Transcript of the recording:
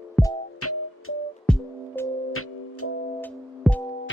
(no speech)